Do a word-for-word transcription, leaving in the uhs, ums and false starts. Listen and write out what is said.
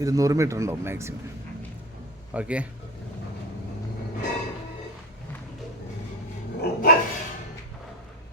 ഇരുന്നൂറ് മീറ്റർ ഉണ്ടാവും maximum. Okay.